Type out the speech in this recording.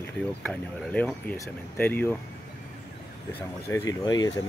El río Cañaveralejo y el cementerio de San José de Siloé y el cementerio.